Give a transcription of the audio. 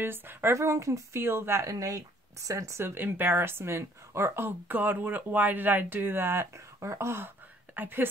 Or everyone can feel that innate sense of embarrassment, or oh god, why did I do that? Or oh, I pissed